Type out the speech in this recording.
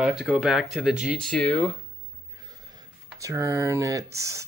I have to go back to the G2, turn it